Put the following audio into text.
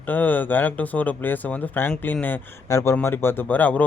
கேலக்டஸோட பிளேஸை வந்து ஃப்ராங்க்லின் நிரப்புற மாதிரி பார்த்துப்பாரு. அவரும்.